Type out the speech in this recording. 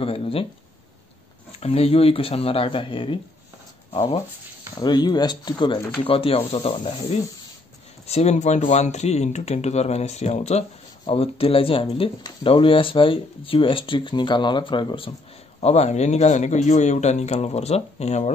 Value चाहिँ हामीले यो इक्वेसनमा राख्दाखेरि अब हाम्रो युएसटीको भ्यालु चाहिँ कति आउँछ त भन्दाखेरि 7.13 into 10 to power -3 आउँछ। अब त्यसलाई चाहिँ हामीले WS by you asterisk निकाल्नलाई प्रयोग गर्छौँ। अब हामीले निकाल्ने भनेको यो एउटा निकाल्नुपर्छ यहाँबाट।